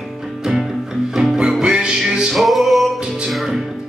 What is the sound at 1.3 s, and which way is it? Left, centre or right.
Music, centre.